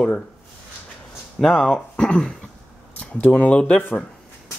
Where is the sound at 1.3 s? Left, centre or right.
Centre.